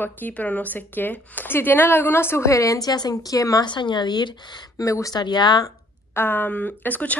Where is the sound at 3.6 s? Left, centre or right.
Left.